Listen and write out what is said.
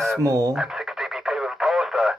Small. M6DBP with a pause there.